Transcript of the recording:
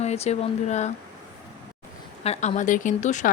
হয়েছে বন্ধুরা। আর আমাদের কিন্তু।